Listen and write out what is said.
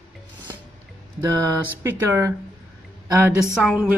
The speaker, the sound will.